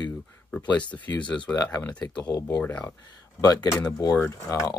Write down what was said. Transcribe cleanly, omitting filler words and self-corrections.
To replace the fuses without having to take the whole board out. But getting the board